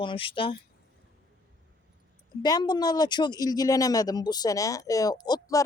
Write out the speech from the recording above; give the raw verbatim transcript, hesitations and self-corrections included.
Sonuçta. Ben bunlarla çok ilgilenemedim bu sene. E, otlar.